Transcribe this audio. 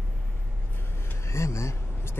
Yeah, man. This